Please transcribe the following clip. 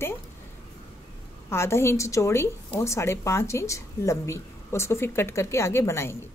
आधा इंच चौड़ी और 5.5 इंच लंबी, उसको फिर कट करके आगे बनाएंगे।